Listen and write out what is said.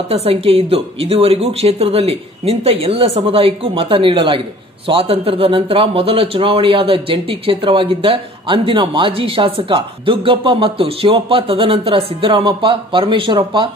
ಮತ ಸಂಖ್ಯೆ ಇದ್ದು, ಇದುವರೆಗೂ ಕ್ಷೇತ್ರದಲ್ಲಿ ನಿಂತ ಎಲ್ಲ ಸಮುದಾಯಕ್ಕೂ ಮತ ನೀಡಲಾಗಿದೆ. ಸ್ವಾತಂತ್ರ್ಯದ ನಂತರ ಮೊದಲ ಚುನಾವಣೆಯಾದ ಜಂಟಿ ಕ್ಷೇತ್ರವಾಗಿದ್ದ ಅಂದಿನ ಮಾಜಿ ಶಾಸಕ ದುಗ್ಗಪ್ಪ ಮತ್ತು ಶಿವಪ್ಪ, ತದನಂತರ ಸಿದ್ದರಾಮಪ್ಪ, ಪರಮೇಶ್ವರಪ್ಪ.